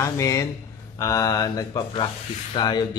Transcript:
Namin. Nagpa-practice tayo.